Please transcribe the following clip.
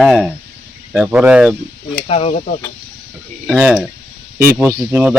হ্যাঁ, তারপরে হ্যাঁ, এই পরিস্থিতির মধ্যে।